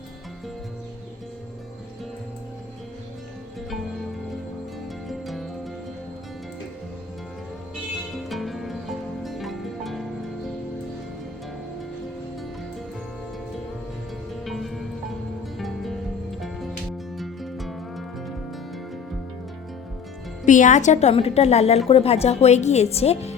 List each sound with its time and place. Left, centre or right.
5.0 s music: centre
8.3 s music: centre
14.4 s music: centre
20.4 s speech: left